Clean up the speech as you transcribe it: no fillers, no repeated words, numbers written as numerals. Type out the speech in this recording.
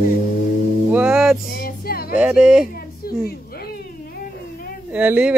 What? Hvad er det? Jeg er lige.